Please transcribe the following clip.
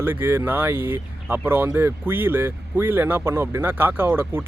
கழுகு, நாய், அப்புறம் வந்து குயில் என்ன பண்ணும் அப்படின்னா காக்காவோட கூட்டில்.